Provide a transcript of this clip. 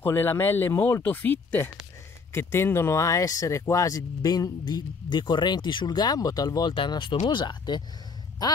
Con le lamelle molto fitte che tendono a essere quasi ben decorrenti sul gambo, talvolta anastomosate, a